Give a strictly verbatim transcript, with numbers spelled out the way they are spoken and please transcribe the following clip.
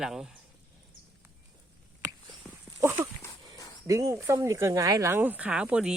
หลัง โอ้ ดึงซ้ำนี่ก็หงายหลังขาพอดี